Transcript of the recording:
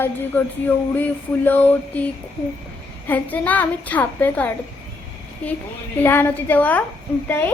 आजीकडची एवढी फुलं होती खूप. ह्यांचे ना आम्ही छापे काढतो. ही लहान होती तेव्हा ते.